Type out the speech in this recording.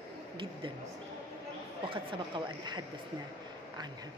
جدا، وقد سبق وأن تحدثنا عنها.